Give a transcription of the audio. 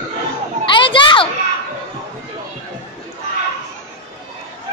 Ayo, Jal.